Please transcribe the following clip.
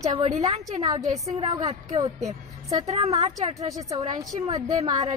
वडिलांचे नाव जयसिंगराव घाटगे होते. 17 मार्च 1884 मध्ये महाराज.